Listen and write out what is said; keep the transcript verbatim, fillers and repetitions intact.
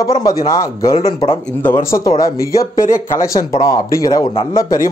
அப்புறம் பார்த்தீங்கன்னா கருடன் படம் இந்த வருஷத்தோட மிகப்பெரிய கலெக்ஷன் படம் அப்படிங்கிற ஒரு நல்ல பெரிய.